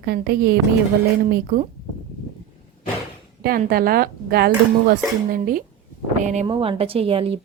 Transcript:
అంటే ఏమీ ఇవ్వలేను మీకు. అంటే అంతలా గాలి దుమ్ము వస్తుందండి. నేనేమో వంట చేయాలి.